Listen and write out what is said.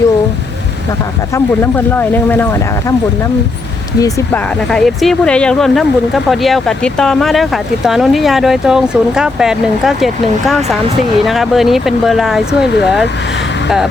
อยู่ นะคะก็ทำบุญน้ำเพิ่น100แม่น้องอดาก็ทำบุญน้ำ20 บาทนะคะ FC ผู้ใดอยากร่วมทำบุญก็พอเดียวกับติดต่อมาได้ค่ะ ติดต่อนนทิยาโดยตรง 0981971934 นะคะ เบอร์นี้เป็นเบอร์ไลน์ช่วยเหลือ